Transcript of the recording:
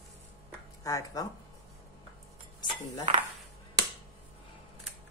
هكذا. بسم الله.